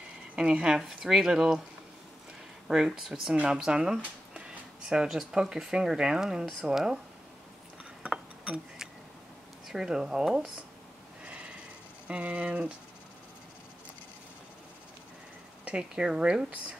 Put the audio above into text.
And you have three little roots with some nubs on them. So just poke your finger down in the soil. Three little holes. And take your roots.